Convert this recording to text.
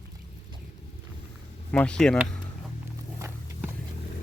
Махіна.